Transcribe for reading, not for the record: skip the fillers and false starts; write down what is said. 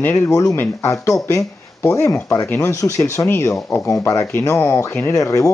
El volumen a tope, podemos, para que no ensucie el sonido o como para que no genere rebote.